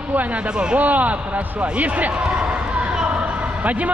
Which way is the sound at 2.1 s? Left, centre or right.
Right.